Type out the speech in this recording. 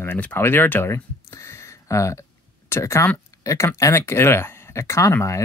And then it's probably the artillery. To economize.